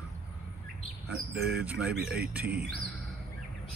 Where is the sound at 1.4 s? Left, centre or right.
Centre.